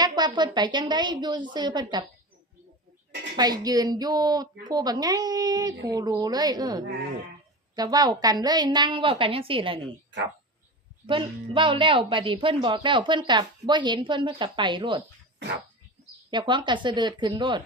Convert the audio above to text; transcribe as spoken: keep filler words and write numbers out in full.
จักว่าเพิ่นไปจังไดอยู่ซื่อเพิ่นกับ ไปยืนอยู่ผู้บักไง คูรูเลย เออ ก็เว้ากันเลยนั่งเว้ากันจังซี่ล่ะนี่ ครับ เพิ่นเว้าแล้วบัดนี้เพิ่นบอกแล้ว เพิ่นกลับบ่เห็นเพิ่นเพิ่นก็ไปโลด ครับ เจ้าของก็เสด็จขึ้นโลด